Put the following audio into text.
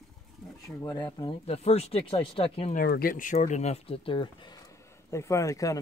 Not sure what happened. I think the first sticks I stuck in there were getting short enough that they finally kind of